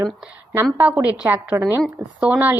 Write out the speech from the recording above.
நம்ம பார்க்கக்கூடிய டிராக்டரோட நேம் சோனாலிகா.